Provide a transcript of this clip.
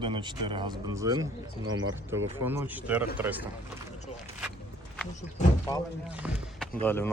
1,4 газ бензин, номер телефону 4300. Далі у